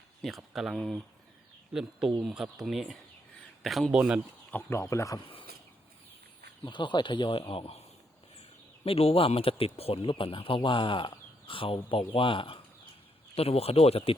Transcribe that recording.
เนี่ยครับกำลัง เริ่มตูมครับตรงนี้ แต่ข้างบนนั้นออกดอกไปแล้วครับ มันค่อยๆทยอยออก ไม่รู้ว่ามันจะติดผลหรือเปล่านะ เพราะว่าเขาบอกว่า ต้นอะโวคาโดจะติด